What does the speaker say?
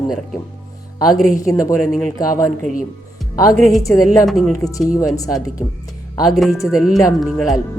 നിറയ്ക്കും. ആഗ്രഹിക്കുന്ന പോലെ നിങ്ങൾക്കാവാൻ കഴിയും. ആഗ്രഹിച്ചതെല്ലാം നിങ്ങൾക്ക് ചെയ്യുവാൻ സാധിക്കും. ആഗ്രഹിച്ചതെല്ലാം നിങ്ങളാൽ.